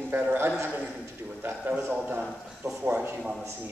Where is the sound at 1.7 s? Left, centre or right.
Right.